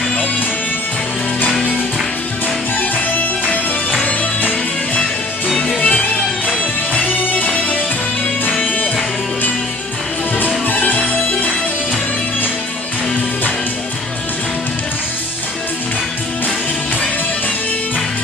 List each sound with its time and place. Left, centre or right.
2.8 s music: left
5.8 s music: left
6.9 s music: left
10.4 s music: left